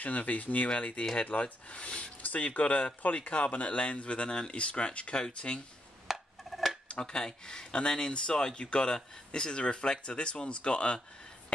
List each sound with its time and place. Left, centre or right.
0.0 s speech: left
2.2 s speech: left
6.0 s a sound: centre
6.9 s speech: left